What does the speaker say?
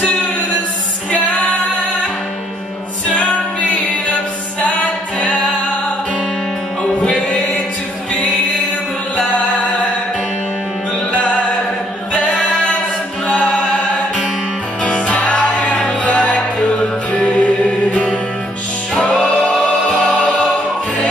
To the sky, turn me upside down. A way to feel the life that's mine. 'Cause I am like a fish.